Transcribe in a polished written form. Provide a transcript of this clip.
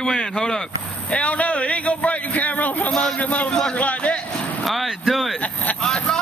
Win. Hold up. Hell no, he ain't gonna break the camera on some ugly motherfucker like that. All right, do it.